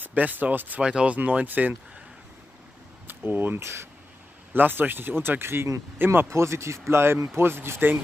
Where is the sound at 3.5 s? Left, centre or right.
Right.